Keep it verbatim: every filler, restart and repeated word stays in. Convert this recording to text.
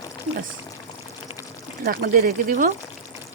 ব্যাস, ঢাকনা দিয়ে রেখে দিব।